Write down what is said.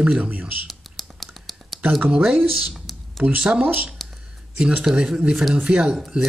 1000 ohmios. Tal como veis, pulsamos y nuestro diferencial le